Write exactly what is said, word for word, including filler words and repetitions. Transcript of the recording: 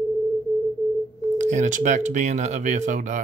And it's back to being a, a V F O dial.